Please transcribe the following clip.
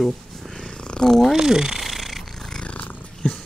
How are you?